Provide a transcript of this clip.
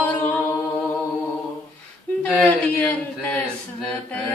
Oro de dientes de.